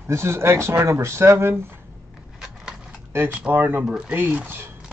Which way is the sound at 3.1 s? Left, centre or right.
Right.